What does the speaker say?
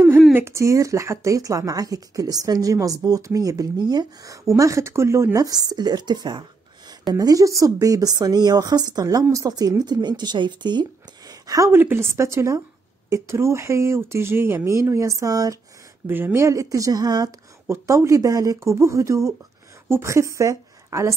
مهم كتير لحتى يطلع معك كيك الاسفنجي مزبوط 100% وماخد كله نفس الارتفاع. لما تيجي تصبيه بالصينية وخاصة لو مستطيل مثل ما انت شايفتيه، حاولي بالسباتولا تروحي وتيجي يمين ويسار بجميع الاتجاهات وتطولي بالك وبهدوء وبخفة على.